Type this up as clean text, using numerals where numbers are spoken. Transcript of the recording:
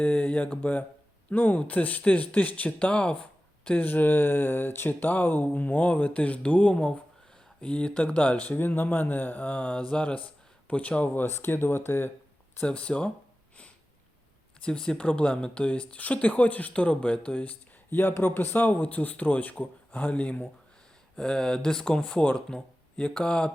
Якби, ну, це ж ти ж читав, ти ж читав умови, ти ж думав і так далі. Він на мене зараз почав скидувати це все, ці всі проблеми. Тобто, що ти хочеш, то роби. Тобто, я прописав оцю строчку галіму, дискомфортну, яка